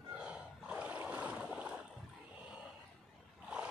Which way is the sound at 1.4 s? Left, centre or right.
Centre.